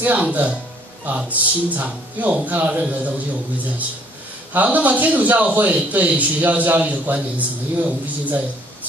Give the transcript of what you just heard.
这样的心肠，因为我们看到任何东西，我们会这样想。好，那么天主教会对学校教育的观点是什么？因为我们毕竟在。